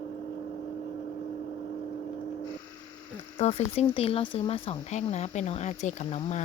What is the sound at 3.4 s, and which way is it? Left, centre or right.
Speech, left.